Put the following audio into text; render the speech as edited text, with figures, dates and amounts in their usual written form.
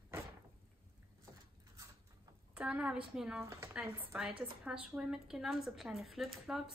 Dann habe ich mir noch ein zweites Paar Schuhe mitgenommen, so kleine Flipflops.